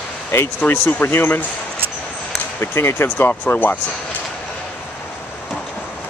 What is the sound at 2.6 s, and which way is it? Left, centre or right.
Speech, left.